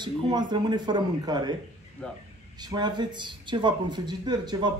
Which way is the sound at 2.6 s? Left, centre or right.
Centre.